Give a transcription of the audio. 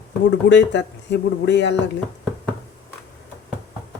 बुडबुडे येतात, हे बुडबुडे यायला लागलेत.